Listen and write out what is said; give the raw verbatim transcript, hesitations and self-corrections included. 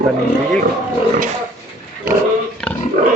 Ng biik.